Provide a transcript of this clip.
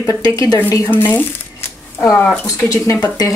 पत्ते की डंडी हमने उसके जितने पत्ते।